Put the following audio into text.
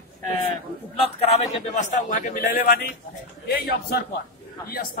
उपलब्ध करावे के व्यवस्था वहाँ के मिलैले बानी। यही अवसर पर।